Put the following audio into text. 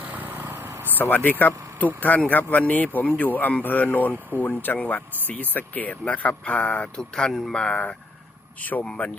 สวัสดีครับทุกท่านครับวันนี้ผมอยู่อำเภอโนนคูณจังหวัดศรีสะเกษนะครับ พาทุกท่านมา ชมบรร